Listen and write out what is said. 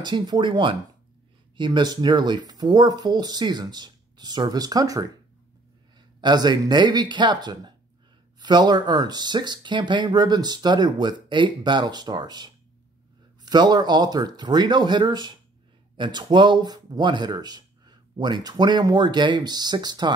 1941, he missed nearly 4 full seasons to serve his country. As a Navy captain, Feller earned 6 campaign ribbons studded with 8 battle stars. Feller authored 3 no-hitters and 12 one-hitters, winning 20 or more games 6 times.